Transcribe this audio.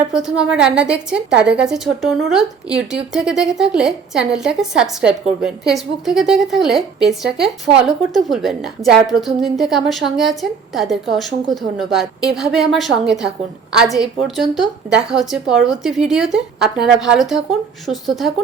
প্রথম আমার রান্না দেখছেন তাদের কাছে ছোট্ট অনুরোধ, ইউটিউব থেকে দেখে থাকলে চ্যানেলটাকে সাবস্ক্রাইব করবেন, ফেসবুক থেকে দেখে থাকলে পেজটাকে ফলো করতে ভুলবেন না। যারা প্রথম দিন থেকে আমার সঙ্গে আছেন তাদেরকে অসংখ্য ধন্যবাদ। এভাবে আমার সঙ্গে থাকুন। আজ এই পর্যন্ত, দেখা হচ্ছে পরবর্তী ভিডিওতে। আপনারা ভালো থাকুন, সুস্থ থাকুন।